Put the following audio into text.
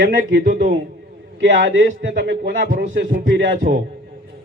એમને કીધું હતું કે આ દેશને તમે કોના ભરોસે સોંપી રહ્યા છો?